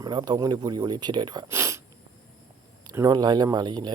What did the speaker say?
နော်3မိနစ်ဗီဒီယိုလေးဖြစ်တဲ့အတွက်နော် line လက်မလေးလည်း။